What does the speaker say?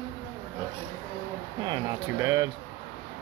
Oh, not too bad.